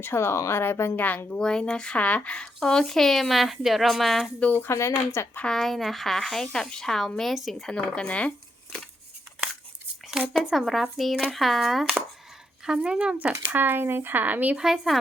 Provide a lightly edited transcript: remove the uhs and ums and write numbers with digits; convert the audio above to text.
ฉลองอะไรบางอย่างด้วยนะคะ โอเคมา เดี๋ยวเรามาดูคำแนะนำจากไพ่นะคะ ให้กับชาวเมษสิงห์ธนูกันนะ ใช้เป็นสำรับนี้นะคะ คำแนะนำจากไพ่นะคะ มีไพ่3